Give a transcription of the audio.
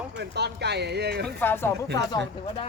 เหมือนตอนไก่ไอ้เหี้ย เพิ่งฟาวสองเพิ่งฟาวสองถือว่าได้